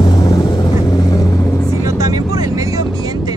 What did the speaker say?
Sino también por el medio ambiente.